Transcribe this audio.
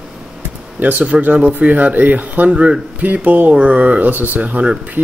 Yeah, so for example, if we had 100 people, or let's just say 100